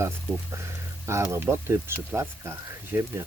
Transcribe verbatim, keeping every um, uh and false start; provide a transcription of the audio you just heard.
Placków, a roboty przy plackach ziemniaczanych.